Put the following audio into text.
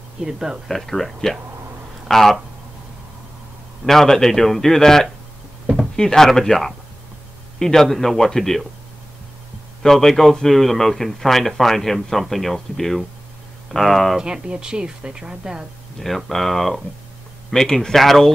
He did both. That's correct, yeah. Now that they don't do that, he's out of a job. He doesn't know what to do. So they go through the motions trying to find him something else to do. Can't be a chief. They tried that. Yep. Making saddles.